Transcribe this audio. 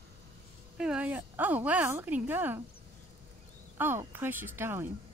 Where are you? Oh, wow, look at him go. Oh, precious darling.